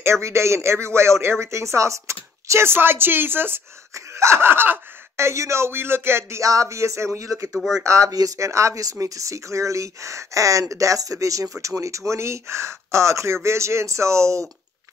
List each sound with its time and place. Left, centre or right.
0.0 s speech: right
6.4 s speech: right
7.5 s speech: centre
7.8 s speech: right